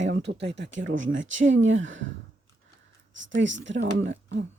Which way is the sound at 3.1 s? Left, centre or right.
Right.